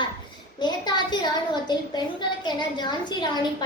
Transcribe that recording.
நேதாஜி இராணுவத்தில் பெண்களுக்கென ஜான்சி ராணி.